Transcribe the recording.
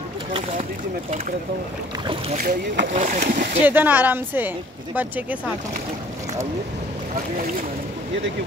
थोड़ा सा दीजिए, मैं पार्क रहता हूँ यहाँ पे। आइए थोड़ा सा। चेतन, आराम से, बच्चे के साथ। आइए, आगे आइए मैडम को। ये देखिए।